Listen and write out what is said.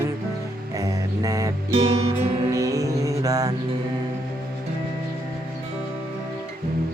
แอบแนบอิงนิรันดร์